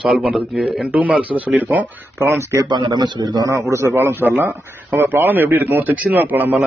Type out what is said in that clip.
Solve பண்றதுக்கு. 2 மார்க்ஸ்ல சொல்லியிருக்கோம், problems கேட்பாங்கன்ற மாதிரி சொல்லியிருக்கோம். ஆனால் ஒரு சில ப்ராப்ளம்ஸ் வரலாம். அப்ப ப்ராப்ளம் எப்படி இருக்கும்? 16 மார்க் ப்ராப்ளம்.